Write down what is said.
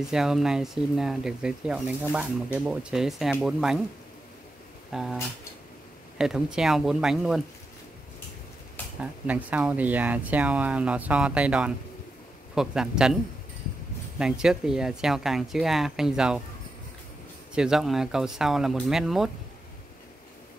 Video hôm nay xin được giới thiệu đến các bạn một cái bộ chế xe 4 bánh, hệ thống treo 4 bánh luôn. Đằng sau thì treo lò xo tay đòn phuộc giảm chấn. Đằng trước thì treo càng chữ A phanh dầu. Chiều rộng cầu sau là 1m1.